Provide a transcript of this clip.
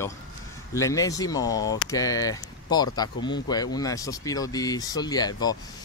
L'ennesimo che porta comunque un sospiro di sollievo.